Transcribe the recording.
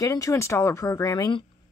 Get into installer programming.